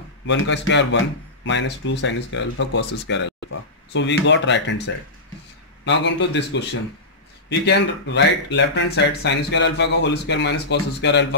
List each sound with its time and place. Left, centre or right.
0.3 s speech: left